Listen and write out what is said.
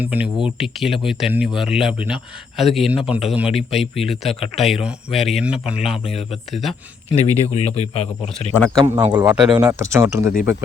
பண்ணி ஓட்டி கீழே போய் தண்ணி வரல அப்படின்னா அதுக்கு என்ன பண்ணுறது, மறுபடியும் பைப்பு இழுத்தா கட்டாயிரும், வேறு என்ன பண்ணலாம் அப்படிங்கிறத பற்றி தான் இந்த வீடியோக்குள்ளே போய் பார்க்க போகிறோம். சரி, வணக்கம். நான் உங்கள் வாட்டர் டிவைனர் திருச்செங்கோட்டிலிருந்து தீபக்.